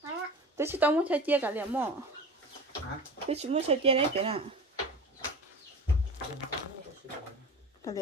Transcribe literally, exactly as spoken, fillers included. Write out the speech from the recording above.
Tôi chỉ tao muốn chơi chia cả liền mò. Tôi chỉ muốn chơi chia đấy cái nào.